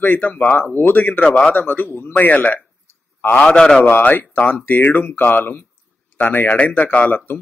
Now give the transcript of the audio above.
அத்வைதம் ஓதுகின்ற வாதம் அது உண்மையல. ஆதரவாய் தான் தேடும் காலும் தன்னை அடைந்த காலத்தும்.